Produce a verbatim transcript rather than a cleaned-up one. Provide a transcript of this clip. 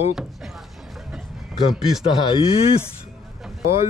Campista raiz. Olha.